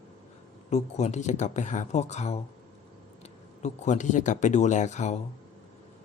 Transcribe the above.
ลูกควรที่จะกลับไปหาพวกเขา ลูกควรที่จะกลับไปดูแลเขา